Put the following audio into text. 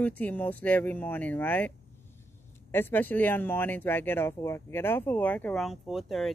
Routine mostly every morning, right? Especially on mornings where I get off of work. I get off of work around 4:30.